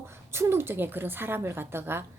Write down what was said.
충동적인 그런 사람을 갖다가.